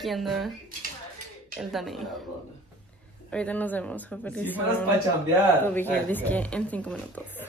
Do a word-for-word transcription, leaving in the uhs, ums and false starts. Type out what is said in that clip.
Aquí anda el Dani. Ahorita nos vemos. Hopefully Si fueras pa' chambear. We'll be here, dizque en cinco minutos.